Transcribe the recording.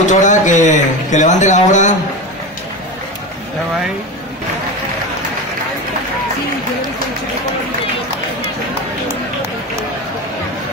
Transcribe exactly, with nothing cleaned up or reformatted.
Que, que levante la obra.